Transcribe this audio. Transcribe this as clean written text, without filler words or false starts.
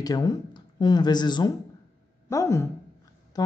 Que é 1. 1 vezes 1 dá 1. Então,